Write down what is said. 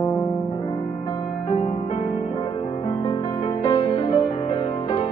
(no speech)